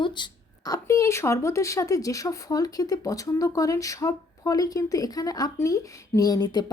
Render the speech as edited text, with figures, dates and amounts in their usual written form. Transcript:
আপনি এই শরবতের সাথে যেসব ফল খেতে পছন্দ করেন সব ফলই কিন্তু এখানে আপনি নিয়ে নিতে পারেন।